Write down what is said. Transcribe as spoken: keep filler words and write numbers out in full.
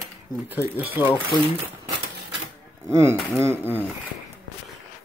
Let me take this off for you. Mm, mm, mm.